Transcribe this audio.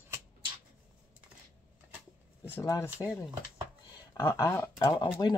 It's a lot of sevens. I'm waiting.